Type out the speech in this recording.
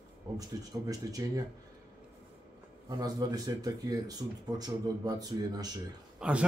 Obeštećenja, a nas 20-ak je sud počeo da odbacuje naše. A.